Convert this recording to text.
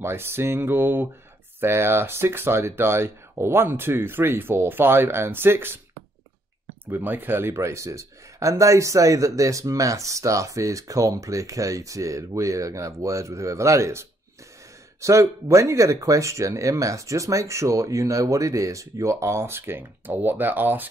My single fair six-sided die, or 1, 2, 3, 4, 5, and 6 with my curly braces. And they say that this math stuff is complicated. We are going to have words with whoever that is. So when you get a question in maths, just make sure you know what it is you're asking or what they're asking.